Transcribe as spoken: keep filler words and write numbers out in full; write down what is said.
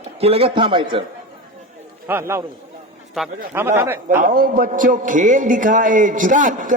की लगेच थांबायचं. हा, लाव स्टार्ट. थांबा, थांबा. आओ बच्चों, खेल दिखाए. स्टार्ट.